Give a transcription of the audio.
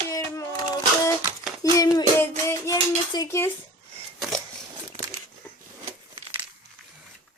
26, 27, 28.